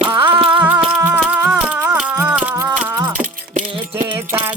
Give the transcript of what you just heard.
বেঁচে থাক।